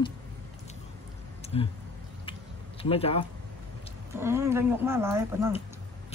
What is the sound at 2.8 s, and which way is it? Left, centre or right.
Speech, centre.